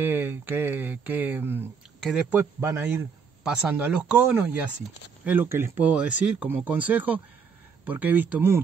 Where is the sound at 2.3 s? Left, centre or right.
Right.